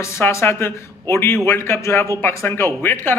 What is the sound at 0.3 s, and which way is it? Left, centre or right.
A man's voice, left.